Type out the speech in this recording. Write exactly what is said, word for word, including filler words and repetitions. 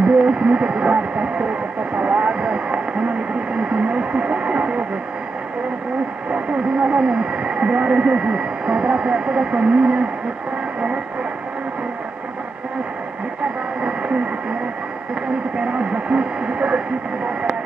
Deus, muito obrigado, pastor, por sua palavra. É uma alegria estar conosco e com certeza queremos te ouvir novamente. Glória a Jesus. Um abraço a toda a família, está no nosso coração, em oração, corações de cada um dos filhos do Senhor que estão recuperados aqui e de toda a equipe do Bom.